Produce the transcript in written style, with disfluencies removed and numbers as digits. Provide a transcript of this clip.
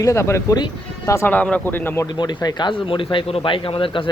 দিলে তারপরে করি, তাছাড়া আমরা করি না মডিফাই কাজ। মডিফাই কোনো বাইক আমাদের কাছে।